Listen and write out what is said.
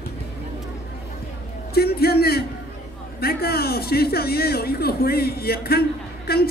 今天呢，来到学校也有一个会议，也看刚。